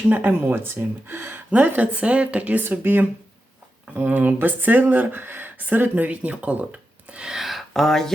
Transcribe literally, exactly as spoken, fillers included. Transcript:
Емоціями. Знаєте, це такий собі бестселер серед новітніх колод. А